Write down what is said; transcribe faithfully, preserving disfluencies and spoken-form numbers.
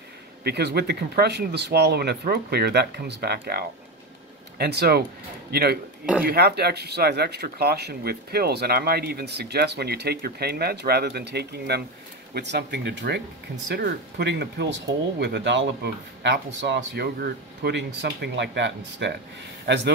Because with the compression of the swallow and a throat clear, that comes back out. And so, you know, you have to exercise extra caution with pills, and I might even suggest when you take your pain meds, rather than taking them with something to drink, consider putting the pills whole with a dollop of applesauce, yogurt, pudding, something like that instead. As those